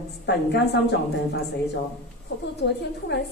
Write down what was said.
突然間心臟病發死咗。婆婆昨天突然。